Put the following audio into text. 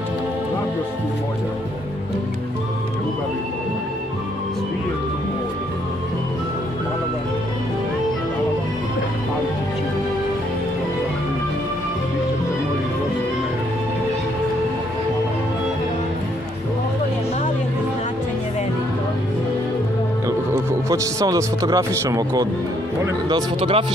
Radosti moja, ljubavi moja, svijetu moj. Hvala vam, hvala vam, Pantiću, doktor Bićete moji gosti na jednom. Poklon je mali, ali značenje veliko. Hoćete samo da vas fotografišemo kod... Da vas fotografišemo.